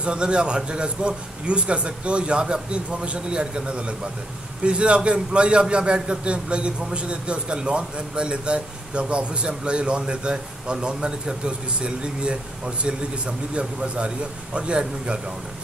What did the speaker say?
मतलब आप हर जगह इसको यूज़ कर सकते हो। यहाँ पे अपनी इन्फॉर्मेशन के लिए ऐड करना तो अलग बात है। फिर इसी तरह आपके एम्प्लॉई आप यहाँ पे ऐड करते हैं, एम्प्लॉई की इन्फॉर्मेशन देते हैं, उसका लोन एम्प्लॉय लेता है, जो आपका ऑफिस से एम्प्लॉय लोन लेता है और लोन मैनेज करते हो, उसकी सैलरी भी है और सैलरी की समरी भी आपके पास आ रही है और ये एडमिन का अकाउंट है।